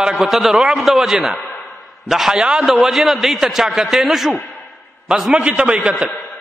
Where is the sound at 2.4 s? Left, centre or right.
Centre.